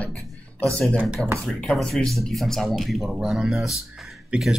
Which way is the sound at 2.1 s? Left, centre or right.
Centre.